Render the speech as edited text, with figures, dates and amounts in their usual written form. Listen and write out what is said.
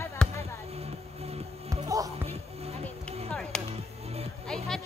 My bad, my bad. Oh, I mean, sorry. I had